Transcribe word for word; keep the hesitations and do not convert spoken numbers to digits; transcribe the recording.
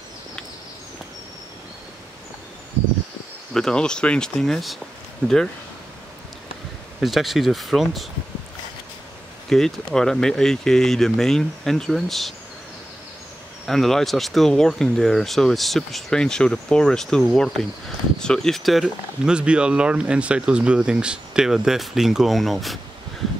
But another strange thing is, there is actually the front gate, or aka the main entrance, and the lights are still working there, so it's super strange. So the power is still working. So if there must be alarm inside those buildings, they will definitely go off.